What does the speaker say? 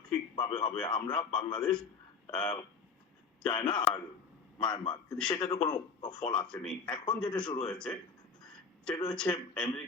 ভাবে হবে, আমরা বাংলাদেশ, চায়না আর মায়ানমার, কিন্তু সেটা তো কোনো ফল আসেনি। এখন যেটা শুরু হয়েছে সেটা হচ্ছে আমেরিকা।